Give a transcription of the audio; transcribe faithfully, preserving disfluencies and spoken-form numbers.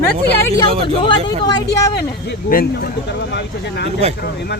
નથી આઈડિયા આવતો, જોવા દઈ તો આઈડિયા આવે ને. બેન. કરવામાં આવી છે જે નામ જાહેર કરવામાં એમાં.